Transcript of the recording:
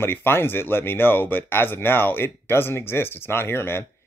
Somebody finds it, let me know. But as of now, it doesn't exist. It's not here, man.